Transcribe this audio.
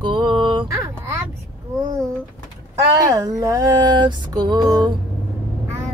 School. I love school. I love school.